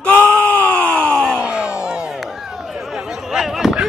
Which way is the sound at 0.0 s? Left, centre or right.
Left.